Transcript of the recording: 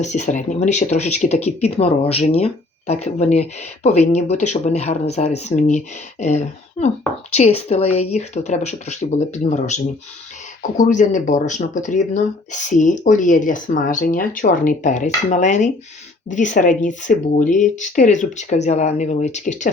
Середні. Вони ще трошечки такі підморожені. Так вони повинні бути, щоб вони гарно зараз мені ну, чистила я їх, то треба, щоб трошки були підморожені. Кукурудзяне борошно потрібно, сіль, олія для смаження, чорний перець мелений, дві середні цибулі, 4 зубчика взяла невеличких.